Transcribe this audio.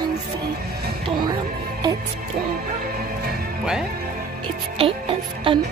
Say Flora, it's Flora. What? It's ASMR.